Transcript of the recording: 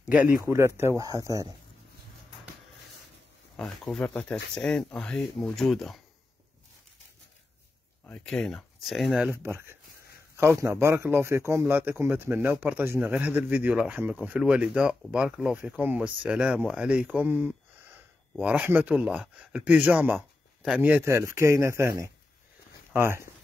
كاع les couleurs تاعها ثاني. هاي couverture تاع 90 اهي موجودة، هاي كاينة 90,000 برك. خوتنا بارك الله فيكم، الله يعطيكم ما تمناو. بارطاجينا غير هذا الفيديو الله يرحم لكم في الوالدة، وبارك الله فيكم والسلام عليكم ورحمة الله. البيجاما تاع 100,000 كاينة ثاني، هاي.